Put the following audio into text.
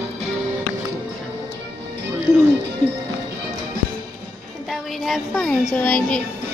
I thought we'd have fun, so I just.